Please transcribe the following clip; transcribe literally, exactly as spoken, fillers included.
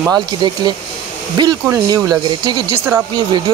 माल की देख लें, बिल्कुल न्यू लग रही है, ठीक है। जिस तरह आपको ये वीडियो।